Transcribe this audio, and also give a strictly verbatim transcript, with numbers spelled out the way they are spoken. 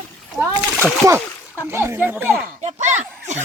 அப்பா. தம்பி, செல்லு. எப்பா.